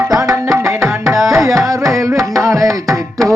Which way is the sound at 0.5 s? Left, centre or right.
Right.